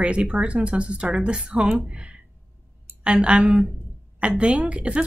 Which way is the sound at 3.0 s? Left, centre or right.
Centre.